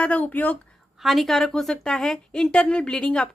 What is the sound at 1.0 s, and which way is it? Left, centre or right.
A woman's voice, centre.